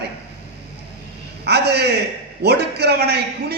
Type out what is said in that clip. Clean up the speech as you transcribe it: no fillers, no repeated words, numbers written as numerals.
அது ஒடுக்கிறவனை குனி.